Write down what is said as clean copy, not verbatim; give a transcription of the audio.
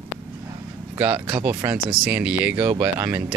I've got a couple friends in San Diego, but I'm in